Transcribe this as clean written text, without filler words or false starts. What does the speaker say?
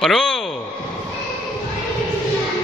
Parou!